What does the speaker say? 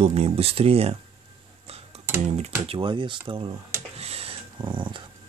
Удобнее, быстрее. Какой-нибудь противовес ставлю. Вот.